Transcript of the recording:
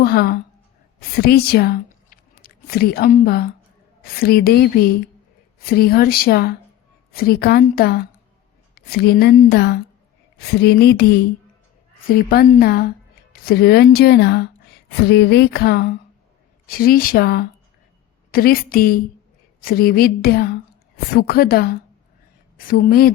Soha, Sreeja, Shri Amba, Sridevi, Sriharsha, Srikanta, Srinanda, Srinidhi, Sriparna, Sriranjana, Srirekha, Shrisha, Tristi, Srividya, Sukhada, Sumedha.